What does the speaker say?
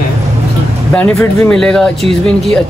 Benefit भी मिलेगा, चीज़ भी इनकी।